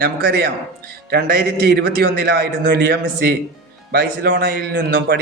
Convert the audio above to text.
നമുക്കറിയാം, 2021-ലായിരുന്നു Leo Messi ബാഴ്സലോണയിൽ നിന്നും പടി.